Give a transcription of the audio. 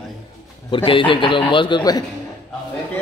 ¿Por qué dicen que son moscos, pues?